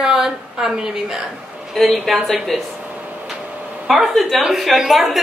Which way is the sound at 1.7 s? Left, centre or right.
Centre.